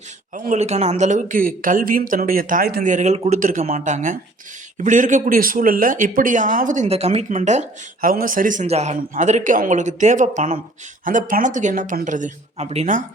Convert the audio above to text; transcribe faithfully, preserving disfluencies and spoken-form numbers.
அவங்களுக்கான அந்தளவுக்கு கல்வியும் தன்னுடைய தாய் தந்தையர்கள் கொடுத்துருக்க மாட்டாங்க. இப்படி இருக்கக்கூடிய சூழலில் எப்படியாவது இந்த கமிட்மெண்ட்டை அவங்க சரி செஞ்சாகணும். அதற்கு அவங்களுக்கு தேவை பணம். அந்த பணத்துக்கு என்ன பண்ணுறது அப்படின்னா.